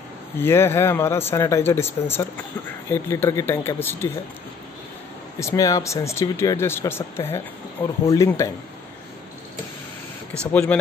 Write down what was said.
यह है हमारा sanitiser dispenser, 8 litre की टैंक कैपेसिटी है। इसमें आप सेंसिटिविटी एडजस्ट कर सकते हैं और होल्डिंग टाइम कि सपोज मैंने।